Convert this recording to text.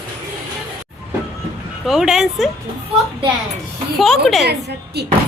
Row dance? Folk dance. Folk dance.